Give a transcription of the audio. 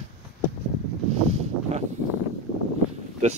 Das